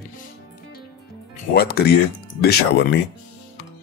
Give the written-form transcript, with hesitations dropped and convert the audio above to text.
વાત કરીએ દેશાવરની.